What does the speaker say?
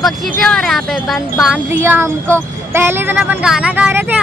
पक्षी थे और यहाँ पे बांध दिया हमको। पहले दिन अपन गाना गा रहे थे।